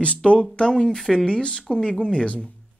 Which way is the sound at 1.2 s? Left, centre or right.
Left.